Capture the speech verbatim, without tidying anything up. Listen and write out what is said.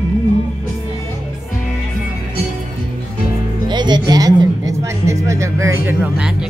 There's a dancer. This one, this was a very good romantic.